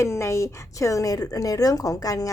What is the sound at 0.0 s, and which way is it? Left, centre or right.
A woman's voice, left.